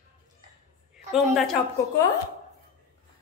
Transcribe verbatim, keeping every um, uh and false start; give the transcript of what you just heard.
Vamos dar tchau pro Cocô?